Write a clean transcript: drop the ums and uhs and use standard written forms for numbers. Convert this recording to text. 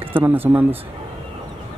Que estaban asomándose.